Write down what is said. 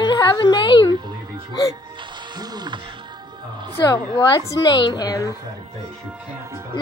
Have a name. So let's name him.